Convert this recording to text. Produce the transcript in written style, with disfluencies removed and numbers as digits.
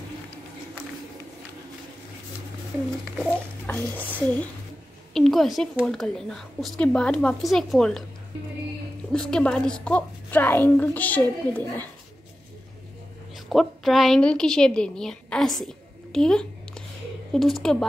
इनको ऐसे फोल्ड कर लेना। उसके बाद वापस एक फोल्ड, उसके बाद इसको ट्रायंगल की शेप में देना है। इसको ट्रायंगल की शेप देनी है ऐसे, ठीक है। फिर उसके बाद।